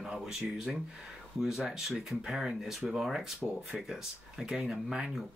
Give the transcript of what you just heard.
I was using was actually comparing this with our export figures. Again, a manual.